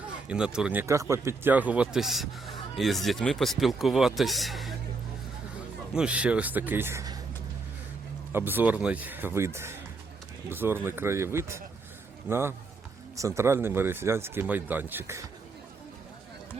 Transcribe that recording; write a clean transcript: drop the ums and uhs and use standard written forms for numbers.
І на турніках попідтягуватись, і з дітьми поспілкуватись. Ну, ще ось такий обзорний вид, обзорний краєвид на центральний мереф'янський майданчик.